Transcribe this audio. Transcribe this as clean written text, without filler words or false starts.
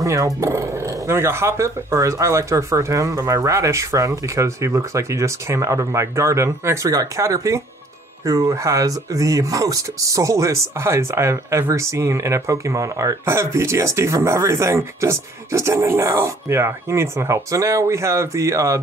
You know. Then we got Hoppip, or as I like to refer to him, my radish friend, because he looks like he just came out of my garden. Next we got Caterpie, who has the most soulless eyes I have ever seen in a Pokemon art. I have PTSD from everything. Just end it now. Yeah, he needs some help. So now we have the